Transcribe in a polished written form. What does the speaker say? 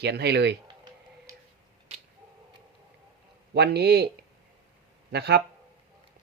ขียนให้เลย วันนี้ นะครับ